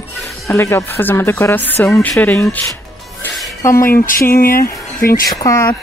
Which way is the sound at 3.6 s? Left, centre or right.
Left.